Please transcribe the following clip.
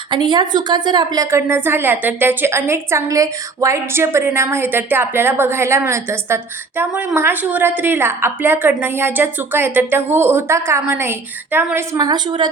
आणि ह्या चुका जर आपल्याकडनं झाल्या तर त्याचे अनेक चांगले वाईट जे परिणाम आहेत तर ते आपल्याला बघायला मिळत असतात. त्यामुळे महाशिवरात्रीला आपल्याकडनं ह्या ज्या चुका आहेत तर त्या होता कामा नये. त्यामुळेच महाशिवरात्री.